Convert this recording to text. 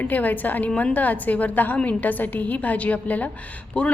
ठेवायचं आणि मंद आचेवर 10 मिनिटासाठी ही भाजी आपल्याला पूर्ण.